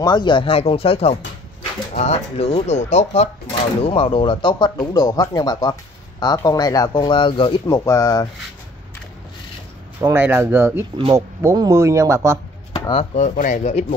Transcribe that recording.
Mới giờ hai con sới thùng. Đó, lửa đồ tốt hết, màu lửa màu đồ là tốt hết, đủ đồ hết nha bà con. Đó, con này là con GX1, con này là GX140 nha bà con. Đó, con này GX1.